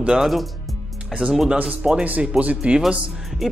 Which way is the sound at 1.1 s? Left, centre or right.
Right.